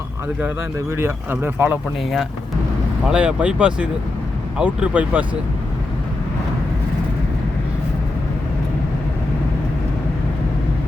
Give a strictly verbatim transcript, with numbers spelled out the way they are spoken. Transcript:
அதுக்காக தான் இந்த வீடியோ. அப்படியே ஃபாலோ பண்ணிங்க. பழைய பைபாஸ் இது, அவுட்ரு பைபாஸு.